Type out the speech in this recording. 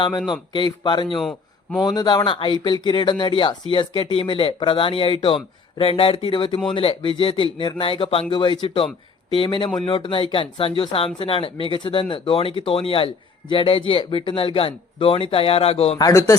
എന്നും കെയ്ഫ് പറഞ്ഞു. 3 തവണ IPL കിരീടം നേടിയ CSK ടീമിലെ പ്രധാനിയായിട്ടും 2023 വിജയത്തിൽ നിർണായക പങ്ക് വഹിച്ചിട്ടും ടീമിനെ മുന്നോട്ട് നയിക്കാൻ സഞ്ജു സാംസണാണ് മികച്ചതെന്ന് ധോണിക്ക് തോന്നിയാൽ ജഡേജയെ വിട്ടു നൽകാൻ ധോണി തയ്യാറാകും. അടുത്ത